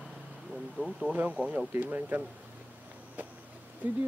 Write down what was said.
運到香港有幾蚊斤？呢啲。